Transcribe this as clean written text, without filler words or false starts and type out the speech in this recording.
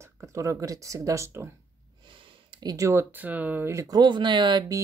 которая говорит всегда, что идет или кровная обида.